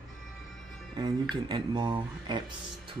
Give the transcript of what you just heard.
And you can add more apps to